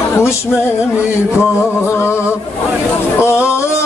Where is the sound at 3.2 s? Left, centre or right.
Left.